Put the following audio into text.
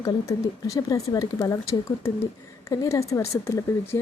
కలుగుతుంది. వృషభ రాశి వారికి బలం చేకూరుతుంది. కన్యా రాశి వారి శత్రువులపై విజయం.